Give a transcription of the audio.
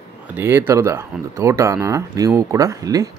ಅದೇ ಥರದ ಒಂದು ತೋಟನ ನೀವು ಕೂಡ ಇಲ್ಲಿ.